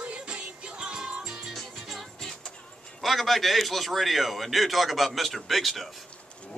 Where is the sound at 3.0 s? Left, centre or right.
Centre.